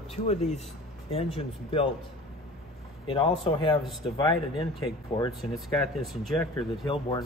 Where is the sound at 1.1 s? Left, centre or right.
Centre.